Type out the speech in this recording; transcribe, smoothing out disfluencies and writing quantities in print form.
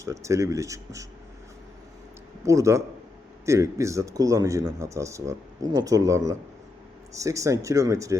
Teli bile çıkmış. Burada direkt bizzat kullanıcının hatası var. Bu motorlarla 80 kilometre.